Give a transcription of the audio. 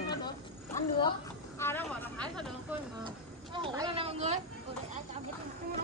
Ăn được. À, đang bảo là hái sao được quên. Có hổ lên nè mọi người.